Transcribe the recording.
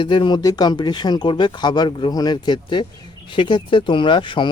এদের মধ্যে কম্পিটিশন করবে খাবার গ্রহণের ক্ষেত্রে। সেক্ষেত্রে তোমরা।